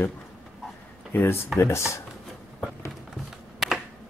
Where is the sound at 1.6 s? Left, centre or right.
Left.